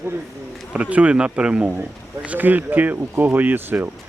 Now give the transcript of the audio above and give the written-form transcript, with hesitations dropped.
Працює на перемогу. Скільки у кого є сил.